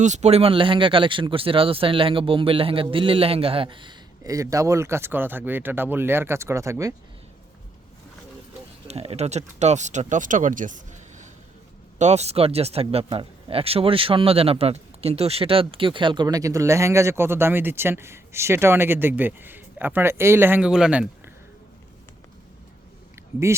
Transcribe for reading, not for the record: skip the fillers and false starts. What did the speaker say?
Huge পরিমাণ lehenga collection করছি, রাজস্থানি লেহেঙ্গা, বোম্বে লেহেঙ্গা, দিল্লির লেহেঙ্গা। হ্যাঁ, এই যে ডাবল কাজ করা থাকবে, এটা ডাবল লেয়ার কাজ করা থাকবে। হ্যাঁ, এটা হচ্ছে টপসটা, টপসটা gorgeous, tops gorgeous থাকবে আপনার। 100 ভরি স্বর্ণ দেন আপনার, কিন্তু সেটা কেউ খেয়াল করবে না, কিন্তু লেহেঙ্গা যে কত দামি দিচ্ছেন সেটা অনেকে দেখবে। আপনারা এই লেহেঙ্গাগুলো নেন 20।